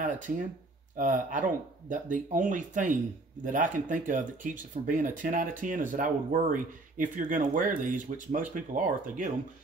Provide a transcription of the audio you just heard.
Out of 10. The only thing that I can think of that keeps it from being a 10 out of 10 is that I would worry if you're going to wear these, which most people are if they get them,